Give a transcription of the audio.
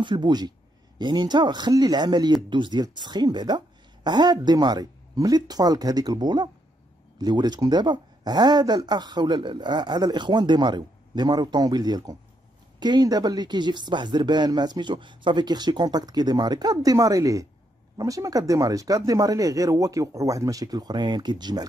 في البوجي. يعني انت خلي العملية دوز ديال التسخين بعدا عاد démarrer. ملي طفالك هذيك البوله اللي وريتكم دابا، عاد الأخ ولا عاد الاخوان démarrer الطوموبيل ديالكم. كاين دابا اللي كيجي في الصباح زربان ما سميتو، صافي كيخشي contact كي démarrer، ك démarrer ليه، راه ماشي ما ك démarrer ش، ك démarrer ليه، غير هو كيوقعوا واحد المشاكل اخرين، كيتجمع.